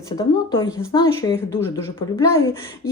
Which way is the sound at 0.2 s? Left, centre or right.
Centre.